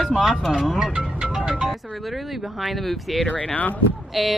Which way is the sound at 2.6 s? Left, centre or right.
Centre.